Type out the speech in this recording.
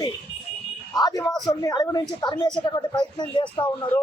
ఆదివాసుల్ని అడవి నుంచి తరిమేసేటటువంటి ప్రయత్నం చేస్తూ ఉన్నారు.